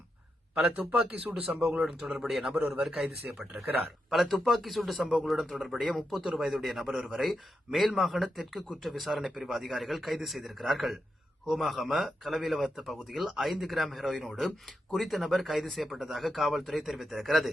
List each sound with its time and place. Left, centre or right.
0.5 s a man's voice: right
1.5 s speech: centre
1.8 s speech: centre
3.3 s speech: right
4.1 s speech: centre